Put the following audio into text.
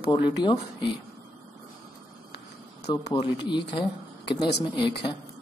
Probability of E, तो probability E है कितने इसमें, एक है।